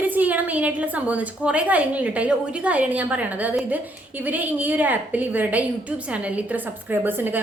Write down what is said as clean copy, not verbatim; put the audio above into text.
ചെയ്യണം മെയിനായിട്ടുള്ള സംഭവം എന്ന് വെച്ചാൽ കുറേ കാര്യങ്ങളുണ്ട് കേട്ടോ. അതിൽ ഒരു കാര്യമാണ് ഞാൻ പറയണത്. അതായത് ഇവർ ഈ ഒരു ആപ്പിൽ ഇവരുടെ യൂട്യൂബ് ചാനലിൽ ഇത്ര സബ്സ്ക്രൈബേഴ്സ് ഉണ്ട്.